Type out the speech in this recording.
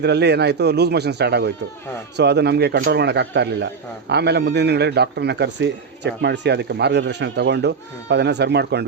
ಇದರಲ್ಲಿ ಏನಾಯಿತು, loose motion start ಆಗೋಯ್ತು. ಸೊ ಅದು ನಮಗೆ ಕಂಟ್ರೋಲ್ ಮಾಡೋಕ್ಕಾಗ್ತಾ ಇರಲಿಲ್ಲ. ಆಮೇಲೆ ಮುಂದಿನ ದಿನಗಳಲ್ಲಿ ಡಾಕ್ಟರ್ನ ಕರೆಸಿ ಚೆಕ್ ಮಾಡಿಸಿ, ಅದಕ್ಕೆ ಮಾರ್ಗದರ್ಶನ ತಗೊಂಡು ಅದನ್ನು ಸರಿ ಮಾಡ್ಕೊಂಡ್ವಿ.